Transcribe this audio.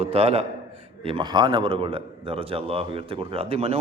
തആല ഈ മഹാനവറുകളുടെ ദർജ അള്ളാഹു ഉയർത്തി കൊടുക്കുക.